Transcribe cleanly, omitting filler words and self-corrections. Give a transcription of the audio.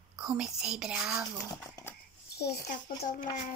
Come sei bravo. Sì, sta pure male.